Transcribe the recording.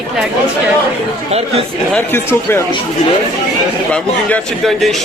Geç geldi. Herkes çok beğenmiş bugünü. Ben bugün gerçekten genç.